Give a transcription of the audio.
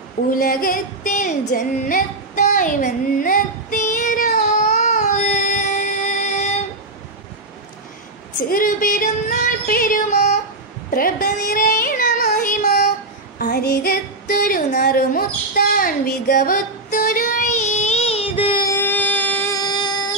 ഉലകത്തിൽ ജന്നത്തായി വന്നെത്തിയ രാവ്. ചെറുപെരുന്നാൾ പെരുമ പ്രഭ നിറയണ മഹിമ, അരികത്തൊരു നറുമുത്താൻ മികവൊത്തൊരു ഈദ്.